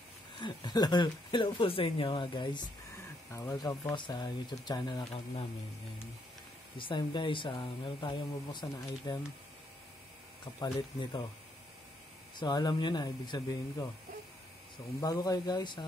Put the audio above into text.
Hello, hello po sa inyo mga guys. Welcome po sa YouTube channel account namin. And this time guys, meron tayong bubuksan na item kapalit nito. So alam nyo na ibig sabihin ko. So kung bago kayo guys,